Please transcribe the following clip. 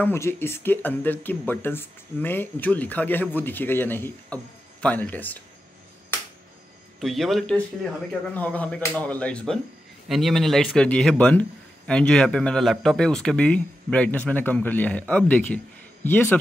मुझे इसके अंदर के बटन्स में जो लिखा गया है वो दिखेगा या नहीं। अब फाइनल टेस्ट। तो ये वाले टेस्ट के लिए हमें क्या करना होगा, हमें करना होगा लाइट्स बंद। एंड ये मैंने लाइट्स कर दी है बंद। एंड जो यहाँ पे मेरा लैपटॉप है उसके भी ब्राइटनेस मैंने कम कर लिया है। अब देखिए ये सब।